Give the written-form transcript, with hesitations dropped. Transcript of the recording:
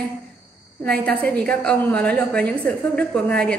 Nay ta sẽ vì các ông mà nói lược về những sự phước đức của Ngài Địa.